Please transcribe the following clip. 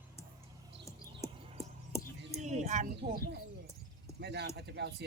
สี่อันถูก แม่ดาเขาจะไปเอาเสีย